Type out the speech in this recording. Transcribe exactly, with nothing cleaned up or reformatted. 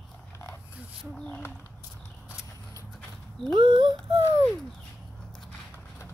Woo!